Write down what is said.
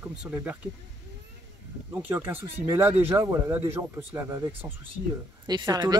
Comme sur les Berkey. Donc il n'y a aucun souci. Mais là déjà, voilà, là déjà on peut se laver avec sans souci. Et faire la